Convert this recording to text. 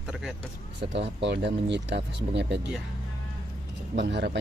Terkait Facebook. Setelah Polda menyita Facebooknya Pegi. Iya. Bang, harapannya.